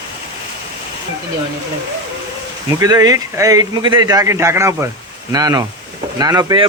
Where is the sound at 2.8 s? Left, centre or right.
Centre.